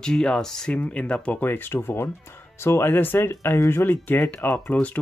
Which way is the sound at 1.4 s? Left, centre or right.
Left.